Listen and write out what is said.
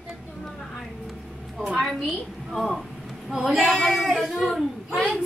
Yung mga army. Oh. Army? Oh. Oh, wala kayong ganun.